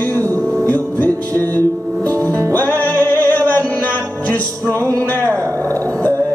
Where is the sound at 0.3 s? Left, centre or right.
Left.